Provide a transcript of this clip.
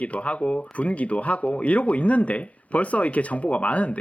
하고 분기도 하고 이러고 있는데 벌써 이렇게 정보가 많은데.